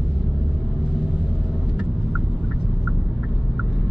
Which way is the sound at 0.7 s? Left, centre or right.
Centre.